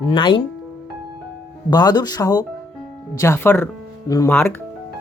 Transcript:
9 Bahadur Shah Zafar Marg.